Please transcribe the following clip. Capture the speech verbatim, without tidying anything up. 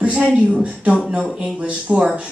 Pretend you don't know English. Four,